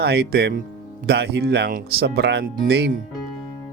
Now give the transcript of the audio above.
Item dahil lang sa brand name.